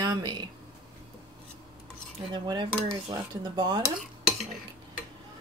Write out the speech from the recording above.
Yummy. And then whatever is left in the bottom, like.